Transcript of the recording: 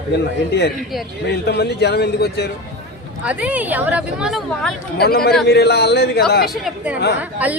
నిన్న ఎన్టీఆర్. మరి ఇంతమంది జనం ఎందుకు వచ్చారు? అదే ఎవరి అభిమానం వాళ్ళకు. మొన్న మరి మీరు ఇలా అనలేదు కదా. ఒక విషయం చెప్తానమ్మా. అల్లు.